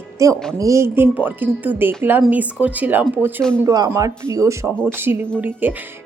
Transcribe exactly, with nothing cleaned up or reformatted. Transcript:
অনেক দিন পর কিন্তু দেখলাম, মিস করছিলাম প্রচণ্ড আমার প্রিয় শহর শিলিগুড়িকে।